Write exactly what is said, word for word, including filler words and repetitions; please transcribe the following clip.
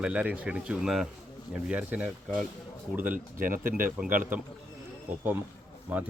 എല്ലാവരെയും ക്ഷണിച്ചു. ഇന്ന് ഞാൻ വിചാരിച്ചതിനേക്കാൾ കൂടുതൽ ജനത്തിന്റെ പങ്കാളിത്തം, ഒപ്പം മാധ്യമ.